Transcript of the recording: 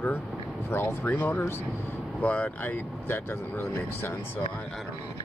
For all three motors, but that doesn't really make sense, so I don't know.